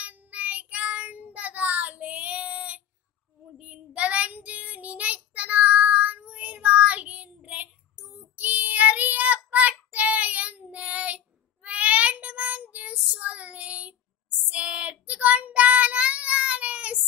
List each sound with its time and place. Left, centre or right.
0.0 s child singing: right